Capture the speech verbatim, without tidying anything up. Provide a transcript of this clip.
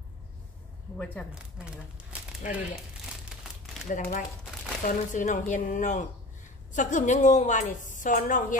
ว่าจำไม่ละ ได้นี่แหละ ได้จังไว้ สอนหนังสือน้องเฮียนน้อง สกึมยังงงว่านี่สอนน้องเฮียน